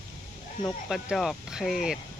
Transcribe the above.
นกกระจอกเทศ